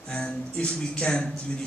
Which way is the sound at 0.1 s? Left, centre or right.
Centre.